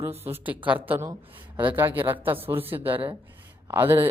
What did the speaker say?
ಸೃಷ್ಟಿಕರ್ತನು, ಅದಕ್ಕಾಗಿ ರಕ್ತ ಸುರಿಸಿದ್ದಾರೆ. ಆದರೆ.